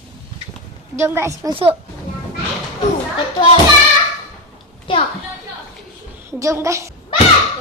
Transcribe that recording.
Jom guys, masuk. Betul. Tengok. Jom guys.